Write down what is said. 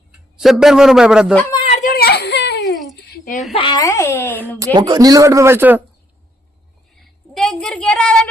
చెప్పాను ఫోన్, భయపడద్దు. ఒక్క నీళ్ళు కొట్టు ఫస్ట్. దగ్గరికి రాదంటే.